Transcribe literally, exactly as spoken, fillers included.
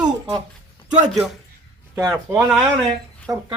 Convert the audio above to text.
ચો જો. તો ફોન આવ્યો ને તો.